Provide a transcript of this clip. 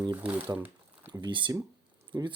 Буде там 8.